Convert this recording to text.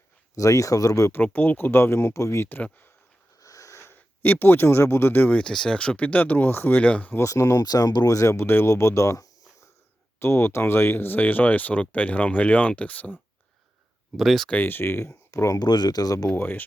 Заїхав, зробив прополку, дав йому повітря. І потім вже буду дивитися, якщо піде друга хвиля, в основному це амброзія буде і лобода, то там заїжджає 45 грам геліантекса, бризкаєш і про амброзію ти забуваєш.